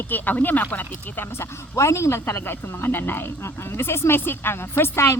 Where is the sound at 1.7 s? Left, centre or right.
Left.